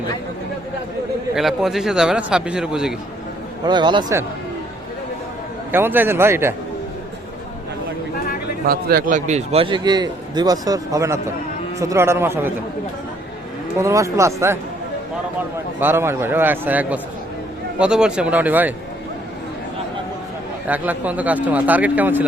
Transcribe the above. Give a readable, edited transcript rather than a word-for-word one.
1 লাখ 25-এ যাবে না, 26-এর উপযোগী। বড় ভাই, ভালো আছেন? কেমন চাইছেন ভাই এটা? মাত্র 1 লাখ 20। বয়সে কি 2 বছর হবে না তো? 17-18 মাস হবে তো? 15 মাস প্লাস, তাই 12 মাস বয়স। ও আচ্ছা, এক বছর। কত বলছে মোটামুটি ভাই? 1 লাখ পর্যন্ত কাস্টমার। টার্গেট কেমন ছিল?